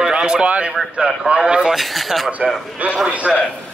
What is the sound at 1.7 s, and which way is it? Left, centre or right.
Speech, centre.